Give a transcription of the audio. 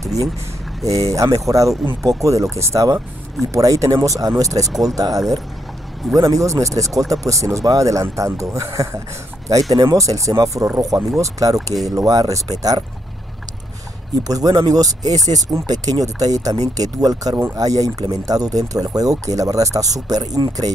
Bien, ha mejorado un poco de lo que estaba. Y por ahí tenemos a nuestra escolta, a ver. Y bueno, amigos, nuestra escolta pues se nos va adelantando. Ahí tenemos el semáforo rojo, amigos, claro que lo va a respetar. Y pues bueno, amigos, ese es un pequeño detalle también que Dual Carbon haya implementado dentro del juego, que la verdad está súper increíble.